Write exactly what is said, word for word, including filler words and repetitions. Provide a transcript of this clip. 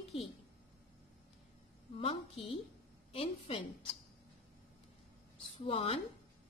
Monkey, monkey, infant, swan.